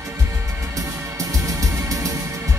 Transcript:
(no speech)